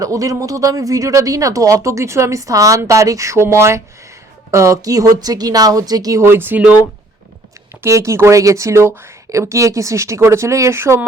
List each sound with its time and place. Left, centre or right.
0.0 s speech: right
6.1 s speech: right
7.8 s speech: right